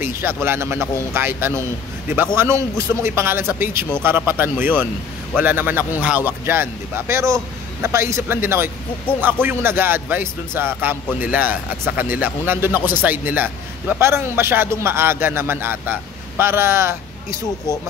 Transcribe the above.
Page at wala naman akong kahit anong, 'di ba? Kung anong gusto mong ipangalan sa page mo, karapatan mo 'yon. Wala naman akong hawak diyan, 'di ba? Pero napaisip lang din ako, kung ako yung nag-a-advise dun sa kampo nila at sa kanila, kung nandun ako sa side nila, 'di ba? Parang masyadong maaga naman ata para isuko.